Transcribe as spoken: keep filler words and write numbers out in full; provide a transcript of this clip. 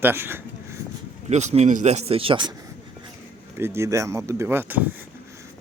Теж плюс-мінус десь в цей час підійдемо до бювету.